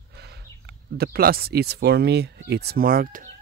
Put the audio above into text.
The plus is for me, it's marked.